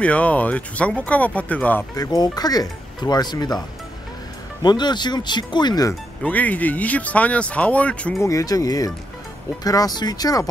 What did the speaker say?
주상복합 아파트가 빼곡하게 들어와 있습니다. 먼저 지금 짓고 있는 요게 이제 24년 4월 준공 예정인 오페라 스위첸.